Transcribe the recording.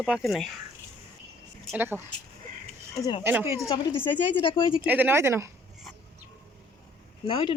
পাকে নাই। এ দেখো। এই যে নাও, এই নাও। এই যে টমেটো দিছে, এই যে দেখো, এই যে। এই যে নাও, এই যে নাও। নাও এটা।